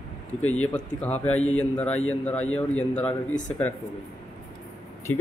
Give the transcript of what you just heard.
ठीक है। ये पत्ती कहाँ पे आई है, ये अंदर आई है, अंदर आई है और ये अंदर आकर के इससे कनेक्ट हो गई, ठीक है।